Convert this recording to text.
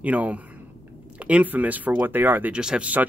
you know, infamous for what they are. They just have such